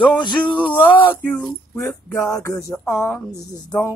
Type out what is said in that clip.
Don't you argue with God, 'cause your arms just don't.